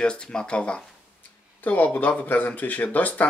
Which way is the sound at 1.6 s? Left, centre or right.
Left.